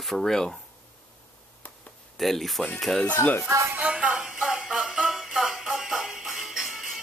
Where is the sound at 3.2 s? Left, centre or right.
Left.